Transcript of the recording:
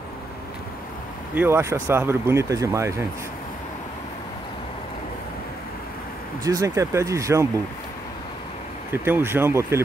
E eu acho essa árvore bonita demais, gente. Dizem que é pé de jambo. Que tem o jambo, aquele